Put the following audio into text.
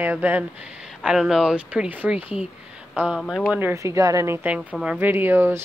Have been. I don't know, it was pretty freaky. I wonder if he got anything from our videos.